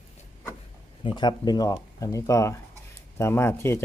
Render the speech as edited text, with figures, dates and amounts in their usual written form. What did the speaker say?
นี่ครับดึงออกอันนี้ก็ สามารถที่